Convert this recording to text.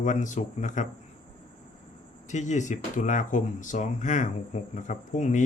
วันศุกร์นะครับ ที่ 20 ตุลาคม 2566 นะครับพรุ่งนี้